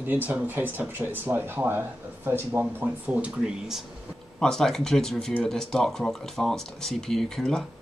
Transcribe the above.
And the internal case temperature is slightly higher at 31.4 degrees. Right, so that concludes the review of this Darkrock Advanced CPU cooler.